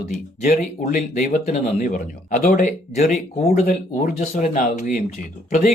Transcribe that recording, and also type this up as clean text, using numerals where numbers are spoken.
Jerry ഉള്ളിൽ ദൈവത്തിന് നന്ദി പറഞ്ഞു. അതോടെ ജെറി കൂടുതൽ ഊർജ്ജസ്വലനാകുകയും ചെയ്തു.